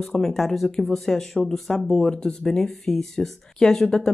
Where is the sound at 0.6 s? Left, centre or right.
Centre.